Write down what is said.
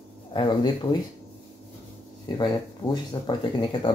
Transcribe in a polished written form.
Aí logo depois, você vai, né, puxa essa parte aqui, né, que é da